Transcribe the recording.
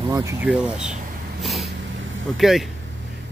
Lancia GLS. Okay.